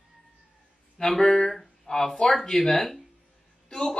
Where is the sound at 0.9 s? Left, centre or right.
Centre.